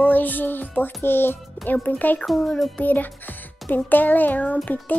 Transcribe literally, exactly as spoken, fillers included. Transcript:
Hoje, porque eu pintei Curupira, pintei leão, pintei.